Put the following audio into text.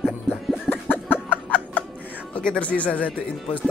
Anda. Oke, tersisa satu impostor.